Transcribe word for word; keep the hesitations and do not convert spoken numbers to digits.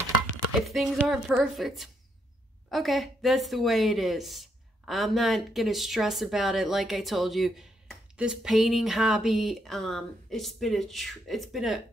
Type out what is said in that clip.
If things aren't perfect, okay, that's the way it is. I'm not gonna stress about it. Like I told you, this painting hobby, um, it's been a tr- it's been a